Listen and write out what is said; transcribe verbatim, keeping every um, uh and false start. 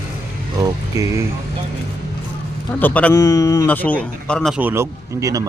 Okay. Ano to, parang nasu parang nasunog? Hindi naman.